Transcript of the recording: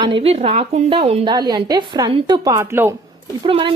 అనేవి రాకుండా ఉండాలి అంటే ఫ్రంట్ పార్ట్లో ఇప్పుడు మనం.